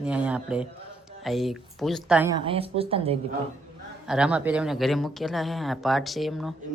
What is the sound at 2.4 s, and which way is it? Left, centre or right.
Speech, centre.